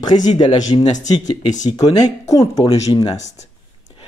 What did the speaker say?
Préside à la gymnastique et s'y connaît compte pour le gymnaste.